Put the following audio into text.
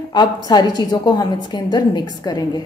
अब सारी चीज़ों को हम इसके अंदर मिक्स करेंगे।